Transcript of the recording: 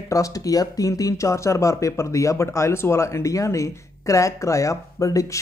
Trust किया, 3-3 4-4 बार paper दिया, but आइल्स वाला इंडिया ने क्रैक कराया।